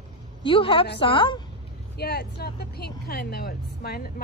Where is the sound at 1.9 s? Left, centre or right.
Left.